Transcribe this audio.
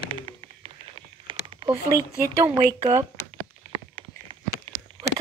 Hopefully you don't wake up. What